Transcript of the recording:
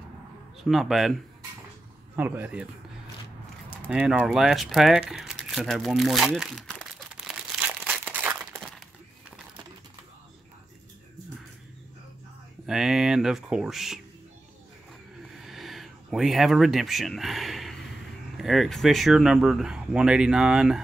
So not bad. Not a bad hit. And our last pack should have one more hit. And of course, we have a redemption. Eric Fisher, numbered 189.